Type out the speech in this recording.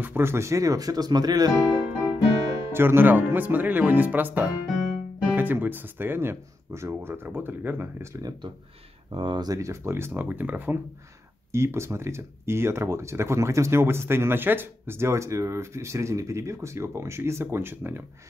В прошлой серии вообще-то смотрели Turnaround. Мы смотрели его неспроста. Мы хотим быть в состоянии, вы же его уже отработали, верно? Если нет, то зайдите в плейлист «Новогодний марафон» и посмотрите, и отработайте. Так вот, мы хотим с него быть в состоянии начать, сделать в середине перебивку с его помощью и закончить на нем.